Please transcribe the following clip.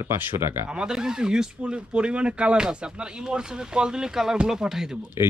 500 টাকা। আমাদের কিন্তু হিউজ পরিমাণে কালার আছে, আপনার ইমো হোয়াটসঅ্যাপে কল দিলে কালারগুলো পাঠিয়ে দেবো। এই।